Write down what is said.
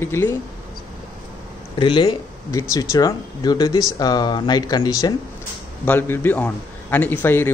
Automatically relay gets switched on due to this night condition, bulb will be on. And if I